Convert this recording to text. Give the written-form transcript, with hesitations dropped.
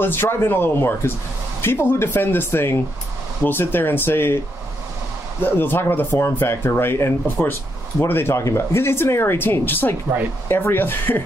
Let's drive in a little more, because people who defend this thing will sit there and say, they'll talk about the form factor, right? And of course, what are they talking about? Because it's an AR-18, just like every other.